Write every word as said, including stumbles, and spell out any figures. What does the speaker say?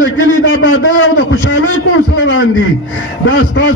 کلي د آبادۍ او د خوشحالۍ کونسلران دي. دا ستاسو.